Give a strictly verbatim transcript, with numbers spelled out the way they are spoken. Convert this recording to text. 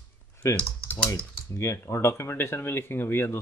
फिर void gate, और documentation में लिखेंगे भैया।